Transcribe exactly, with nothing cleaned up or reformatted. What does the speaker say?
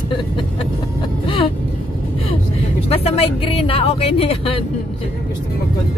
Basta may green na, okay na yan. Sino gustong mag-condo?